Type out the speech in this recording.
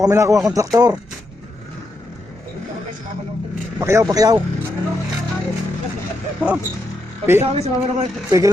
Kami nakuha kontraktor. Pakiyaw, pakiyaw. Pigil.